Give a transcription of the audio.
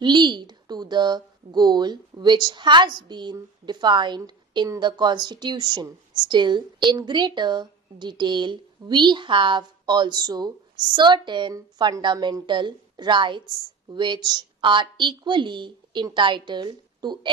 Lead to the goal which has been defined in the Constitution. Still, in greater detail, we have also certain fundamental rights which are equally entitled to.